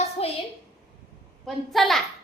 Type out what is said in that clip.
होईल, पण चला.